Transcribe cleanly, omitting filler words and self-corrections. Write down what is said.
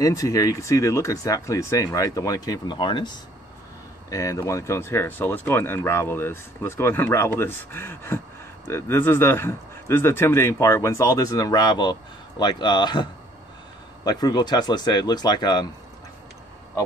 Into here, you can see they look exactly the same, right? The one that came from the harness and the one that comes here. So let's go ahead and unravel this. Let's go ahead and unravel this. This is the intimidating part. Once all this is unraveled, like Frugal Tesla said, it looks like a